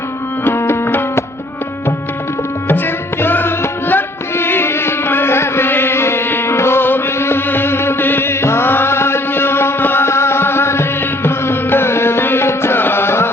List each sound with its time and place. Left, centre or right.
0.4 s music: left
2.6 s music: left